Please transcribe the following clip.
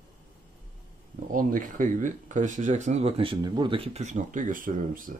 10 dakika gibi karıştıracaksınız. Bakın şimdi buradaki püf noktayı gösteriyorum size.